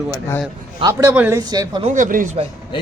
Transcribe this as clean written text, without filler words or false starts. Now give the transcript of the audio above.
હા, આપણે પણ લઈશું આઈફોન. હું કે પ્રિન્સભાઈ?